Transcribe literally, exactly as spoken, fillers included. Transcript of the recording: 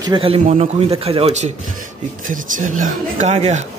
ଦେଖିବେ, ଖାଲି ମନକୁ ହିଁ ଦେଖାଯାଉଛି। इधर चला, कहाँ गया?